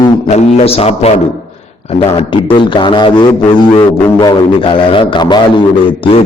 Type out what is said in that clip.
நல்ல சாப்பாடு. அந்த அட்டிட்டல் காணாதே பொதியோ பூம்பாவை. இன்னைக்கு அழகா கபாலியுடைய தேர்.